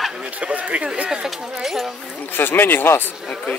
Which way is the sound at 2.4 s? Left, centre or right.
Left.